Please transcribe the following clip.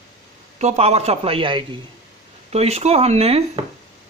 तो power supply आएगी। तो इसको हमने।